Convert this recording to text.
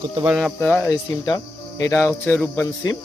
করতে পারেন আপনারা এই সিমটা। এটা হচ্ছে রূপবান সিম।